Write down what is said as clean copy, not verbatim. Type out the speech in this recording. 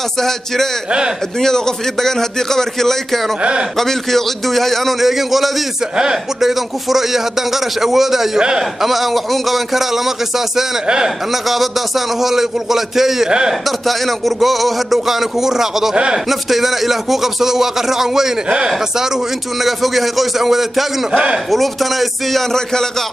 Asahaa jiree adduunyada qof ii dagan haddii qabarkii lay keeno, qabiilkiiyo cidduu yahay anoon eegin qoladiisa, qudhaydan ku furo iyo haddaan qarash awoodayo ama aan wax uun qaban karaa lama qisaaseene. Anna qaabadaasaan ahoolay qulqulateeye, dartaa inaan qurgoo oo hadhow qaani kugu raacdo, naftaydana Ilaah kuu qabsado waa qarracan weyne. Khasaaruhu intuu naga fog yahay qoys aan wada taagno, quluubtana isiiyaan rag kale qaac.